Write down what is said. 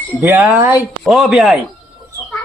বিয়াই, ও বিয়াই।